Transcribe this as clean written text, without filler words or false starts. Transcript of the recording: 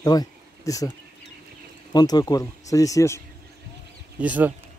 Давай, иди сюда. Вон твой корм. Садись, ешь. Иди сюда.